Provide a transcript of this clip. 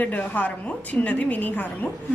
హారము, చిన్నది మినీ హారము.